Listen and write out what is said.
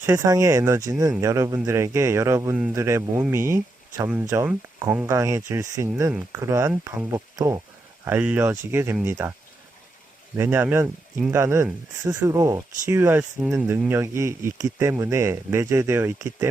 최상의 에너지는 여러분들에게 여러분들의 몸이 점점 건강해질 수 있는 그러한 방법도 알려지게 됩니다. 왜냐하면 인간은 스스로 치유할 수 있는 능력이 있기 때문에, 내재되어 있기 때문에.